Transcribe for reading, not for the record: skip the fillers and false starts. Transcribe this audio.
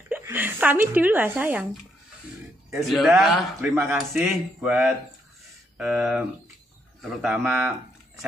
Pamit dulu ah, sayang. Ya sudah, terima kasih buat terutama.